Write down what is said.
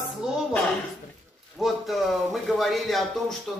Слова. Вот мы говорили о том, что